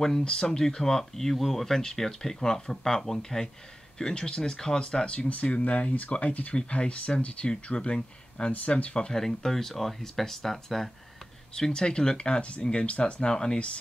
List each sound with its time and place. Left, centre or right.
0.2 s speech: left; by 1.8 s centre
1.8 s speech: centre; by 8.5 s left
8.5 s speech: left
9.1 s speech: centre
11.5 s speech: left
13.0 s speech: left